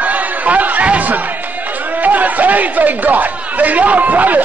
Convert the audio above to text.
Unanswered. Everything they got, they never promised.